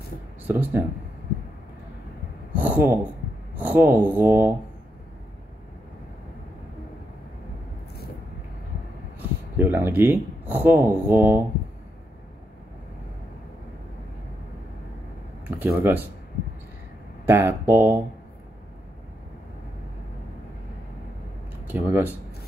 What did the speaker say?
Seterusnya. Kho, kho, gho. Okey, ulang lagi. Kho, gho. Okey, bagus. Ta, to. Okey, bagus.